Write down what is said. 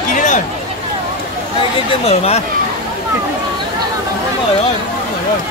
Kín hết rồi. Đây kia mở mà. Không mở rồi, không mở rồi.